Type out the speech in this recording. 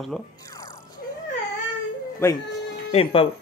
¿No? Ven, ven, Pablo.